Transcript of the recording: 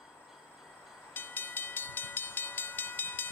(no speech)